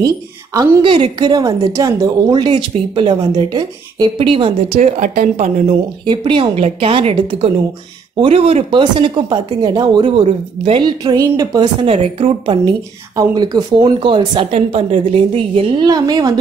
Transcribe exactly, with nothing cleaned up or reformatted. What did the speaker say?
அங்கே இருக்கிற வந்துட்டு அந்த ஓல்டேஜ் பீப்புளை வந்துட்டு எப்படி வந்துட்டு அட்டன் பண்ணணும், எப்படி அவங்கள கேர் எடுத்துக்கணும். ஒரு ஒரு பர்சனுக்கும் பார்த்தீங்கன்னா ஒரு ஒரு வெல் ட்ரெயின்டு பர்சனை ரெக்ரூட் பண்ணி அவங்களுக்கு phone calls attend பண்ணுறதுலேருந்து எல்லாமே வந்து.